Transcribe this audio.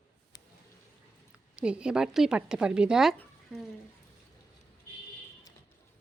এবার তুই পারতে পারবি, দেখ। হ্যাঁ।